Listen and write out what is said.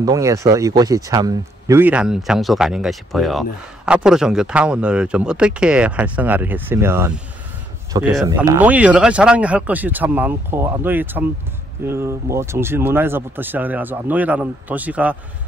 안동에서 이곳이 참 유일한 장소가 아닌가 싶어요. 네. 앞으로 종교타운을 좀 어떻게 활성화를 했으면 좋겠습니까? 예, 안동이 여러 가지 자랑할 것이 참 많고, 안동이 참 뭐 정신 문화에서부터 시작을 해가지고 안동이라는 도시가